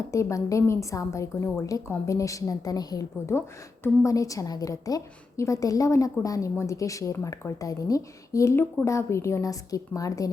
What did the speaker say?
ಮತ್ತು ಬಂಗಡೆ ಮೀನು ಸಾಂಬಾರಿಗೂ ಒಳ್ಳೆ ಕಾಂಬಿನೇಷನ್ ಅಂತಲೇ ಹೇಳ್ಬೋದು. ತುಂಬಾ ಚೆನ್ನಾಗಿರುತ್ತೆ. ಇವತ್ತೆಲ್ಲವನ್ನು ಕೂಡ ನಿಮ್ಮೊಂದಿಗೆ ಶೇರ್ ಮಾಡ್ಕೊಳ್ತಾ ಇದ್ದೀನಿ. ಎಲ್ಲೂ ಕೂಡ ವಿಡಿಯೋನ ಸ್ಕಿಪ್ ಮಾಡ್ದೇ.